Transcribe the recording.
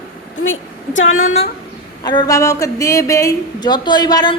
তুমি জানো না। আর ওর বাবা ওকে দেবেই, যতই বারণ।